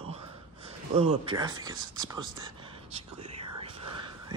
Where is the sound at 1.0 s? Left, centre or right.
Centre.